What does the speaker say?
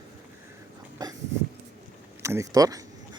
Віктор.